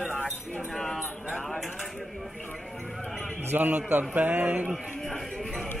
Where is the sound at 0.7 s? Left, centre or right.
Centre.